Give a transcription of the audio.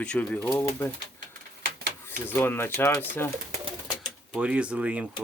Чубі голуби. Сезон почався. Порізали їм.